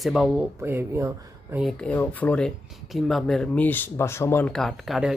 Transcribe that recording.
বা ফ্লোরে, কিংবা আপনার মিশ বা সমান কাঠে।